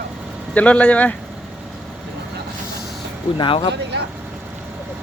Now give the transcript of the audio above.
จะลดแล้วใช่ไหม อุ้ยหนาวครับ